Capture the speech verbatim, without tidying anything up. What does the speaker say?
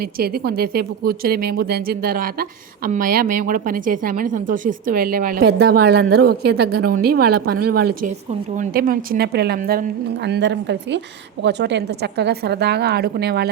ఇచ్చేది. కొంతసేపు కూర్చొని మేము దంచిన తర్వాత అమ్మయ్య మేము కూడా పని చేసామని సంతోషిస్తూ వెళ్ళేవాళ్ళం. పెద్దవాళ్ళందరూ ఒకే దగ్గర ఉండి వాళ్ళ పనులు వాళ్ళు చేసుకుంటూ ఉంటే మేము చిన్నపిల్లలందరం అందరం కలిసి ఒకచోట ఎంత చక్కగా సరదాగా ఆడుకునే వాళ్ళం.